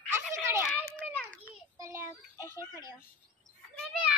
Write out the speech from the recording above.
ऐसे खड़े हो, पहले ऐसे खड़े हो।